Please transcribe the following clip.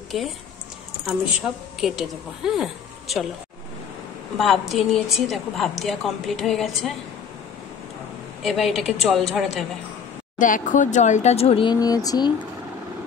আমি সব কেটে দেবো। হ্যাঁ চলো, ভাপ দিয়ে নিয়েছি, দেখো ভাপ দেওয়া কমপ্লিট হয়ে গেছে। এবার এটাকে জল ঝরাতে হবে। দেখো জলটা ঝরিয়ে নিয়েছি।